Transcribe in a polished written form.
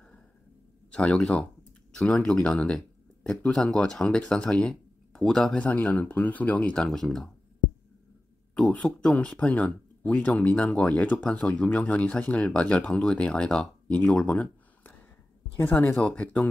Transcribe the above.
자, 여기서 중요한 기록이 나왔는데 백두산과 장백산 사이에 보다회산이라는 분수령이 있다는 것입니다. 또 숙종 18년 우의정 민안과 예조판서 유명현이 사신을 맞이할 방도에 대해 아래다. 이 기록을 보면 해산에서